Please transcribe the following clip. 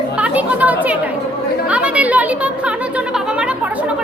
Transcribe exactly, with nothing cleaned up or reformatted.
বাকি কথা হচ্ছে এটাই, আমাদের ললিপপ খাওয়ানোর জন্য বাবা মারা পড়াশোনা করে।